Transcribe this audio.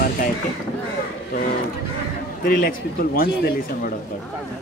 आए थे, तो 3 lakhs people once they listen word of God.